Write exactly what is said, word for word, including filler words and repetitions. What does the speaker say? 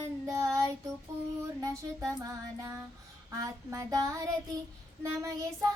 ಬಂದಾಯ್ತು ಪೂರ್ಣ ಶತಮಾನ. ಆತ್ಮದಾರತಿ ನಮಗೆ.